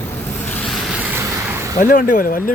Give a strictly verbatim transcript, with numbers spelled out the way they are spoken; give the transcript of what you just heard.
വലിയ വണ്ടി പോലെ വലിയ.